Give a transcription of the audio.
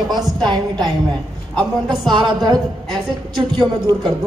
पास time ही time है। अब मैं उनका सारा दर्द ऐसे चुटकियों में दूर कर दूं।